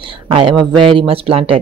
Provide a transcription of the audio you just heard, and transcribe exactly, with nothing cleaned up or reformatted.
I am a very much plant.